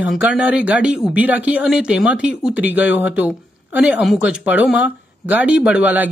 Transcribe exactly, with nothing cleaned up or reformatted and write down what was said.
હંકારનારે ગાડી ઊભી રાખી અને તેમાંથી ઉતરી ગયો હતો અને અમુક જ પળોમાં ગાડી બળવા લાગી.